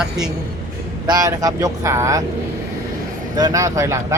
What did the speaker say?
พิง ได้นะครับ ยกขา เดินหน้าถอยหลังได้